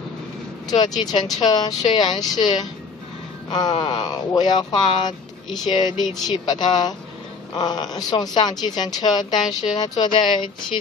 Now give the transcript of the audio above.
坐计程车虽然是，我要花一些力气把他送上计程车，但是他坐在计